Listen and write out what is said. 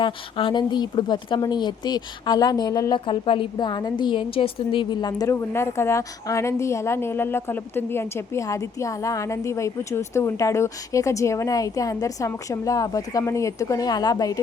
ఆనంది ఇప్పుడు బతుకమ్మని ఎత్తి అలా నేలల్లో కలపాలి. ఇప్పుడు ఆనంది ఏం చేస్తుంది? వీళ్ళందరూ ఉన్నారు కదా, ఆనంది ఎలా నేలల్లో కలుపుతుంది అని చెప్పి ఆదిత్య అలా ఆనంది వైపు చూస్తూ ఉంటాడు. ఇక జీవన అయితే అందరి సమక్షంలో ఆ బతుకమ్మని ఎత్తుకొని అలా బయట.